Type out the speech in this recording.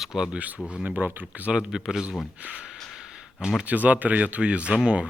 Складуєш свого, не брав трубки. Зараз тобі перезвоню. Амортизатори я твої замовив.